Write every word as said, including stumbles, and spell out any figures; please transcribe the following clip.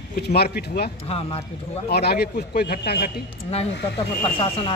कुछ मारपीट हुआ? हाँ, मारपीट हुआ। और आगे कुछ कोई घटना घटी? नहीं, तब तक में प्रशासन।